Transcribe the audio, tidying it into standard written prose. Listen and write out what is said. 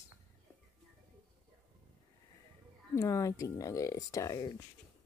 No, I think Nugget is tired.